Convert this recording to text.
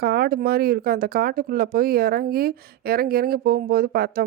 காடு மாதிரி இருக்கும். அந்த காட்டுக்குள்ளே போய் இறங்கி இறங்கி இறங்கி போகும்போது பார்த்தோம்.